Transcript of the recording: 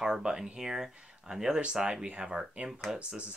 Power button here. On the other side, we have our input. So this is